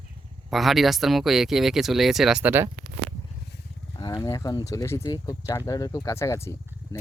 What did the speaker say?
পাহাড়ি রাস্তার মতো এঁকে বেঁকে চলে গেছে রাস্তাটা। আর আমি এখন চলে এসেছি খুব চাকদা রোডের খুব কাছাকাছি, মানে।